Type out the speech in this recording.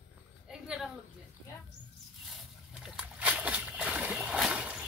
एक बेटा।